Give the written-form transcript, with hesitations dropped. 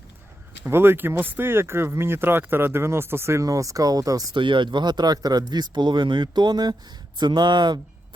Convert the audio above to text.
Великі мости, як в міні-трактора 90 сильного скаута стоять. Вага трактора 2,5 тони. Ціна.